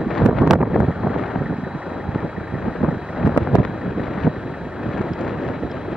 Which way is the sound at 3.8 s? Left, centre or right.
Centre.